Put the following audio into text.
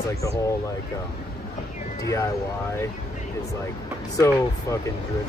Like the whole like DIY is like so fucking driven.